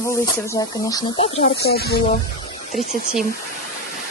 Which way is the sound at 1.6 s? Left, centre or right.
Left.